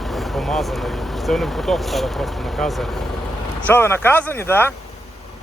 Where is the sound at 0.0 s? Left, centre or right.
Centre.